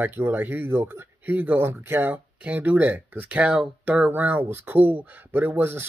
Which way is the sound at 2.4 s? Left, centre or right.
Right.